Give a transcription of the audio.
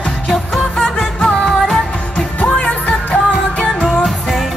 Jag går förbi baren, mitt på ljusa dagen och.